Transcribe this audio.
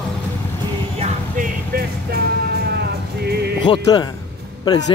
E a tempestade. Rotan, presente.